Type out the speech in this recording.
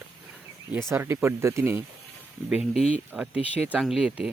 SRT पद्धतीने भेंडी अतिशय चांगली येते.